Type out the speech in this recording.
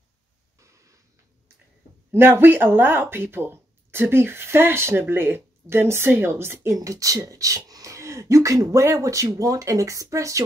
Now, we allow people to be fashionably themselves in the church. You can wear what you want and express your